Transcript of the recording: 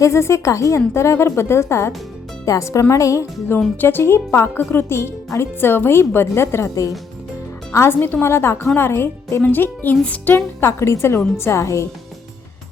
हे जसे काही अंतरावर बदलतात, त्याचप्रमाणे लोणच्याचीही पाककृती आणि चवही बदलत राहते. आज मी तुम्हाला दाखवणार आहे ते म्हणजे इन्स्टंट काकडीचं लोणचं आहे.